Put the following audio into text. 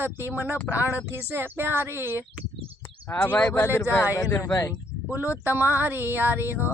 ધરતી મન પ્રાણથી છે પ્યારી. હા ભાઈ, બહાદુરભાઈ, બહાદુરભાઈ. બોલું તમારી યારી હો.